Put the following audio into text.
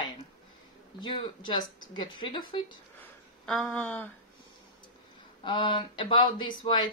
You just get rid of it. About this white.